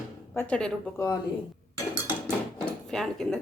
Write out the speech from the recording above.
పచ్చడి రుబ్బుకోవాలి. ఫ్యాన్ కింద.